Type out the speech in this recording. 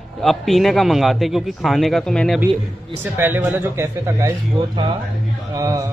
अब पीने का मंगाते हैं क्योंकि खाने का तो मैंने अभी इससे पहले वाला जो कैफ़े था गाइस वो था।